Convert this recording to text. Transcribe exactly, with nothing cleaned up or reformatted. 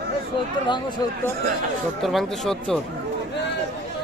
সত্তর ভাঙো সত্তর। সত্তর ভাঙতে সত্তর।